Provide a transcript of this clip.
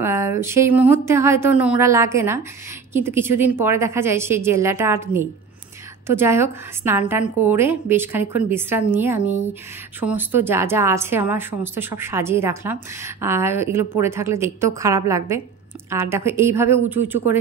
সেই মুহূর্তে হয়তো নোংরা লাগে না, কিন্তু কিছুদিন পরে দেখা যায় সেই জেল্লাটা আর নেই। তো যাই হোক, স্নান টান করে বেশ খানিকক্ষণ বিশ্রাম নিয়ে আমি সমস্ত যা যা আছে আমার সমস্ত সব সাজিয়ে রাখলাম। আর এগুলো পড়ে থাকলে দেখতেও খারাপ লাগবে। আর দেখো এইভাবে উঁচু উঁচু করে।